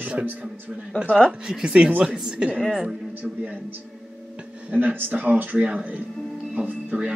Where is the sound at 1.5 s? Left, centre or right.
Centre.